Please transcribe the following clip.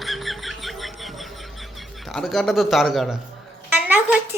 তার কাটা তো তার কাটা। রান্না করছি।